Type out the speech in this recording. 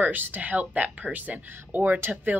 to help that person or to fill